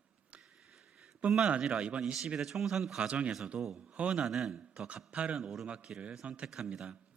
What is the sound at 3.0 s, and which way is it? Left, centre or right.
Speech, right.